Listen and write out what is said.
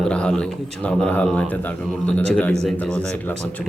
నవగ్రహాలను అయితే తాకకూడదు కదా. మంచిగా డిజైన్ తర్వాత ఇట్లా కొంచెం.